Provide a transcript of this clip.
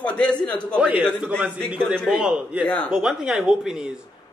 For days, to come because it's to come and see big because they country. Mall. Yeah. But one thing I hoping is.